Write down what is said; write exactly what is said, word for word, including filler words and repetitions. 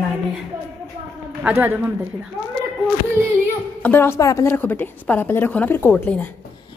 आ जाओ आ जाओ, हम अंदर फिर। अंदर आओ, सपारा पहले रखो बेटे, सपारा पहले रखो ना, फिर कोट लेना है।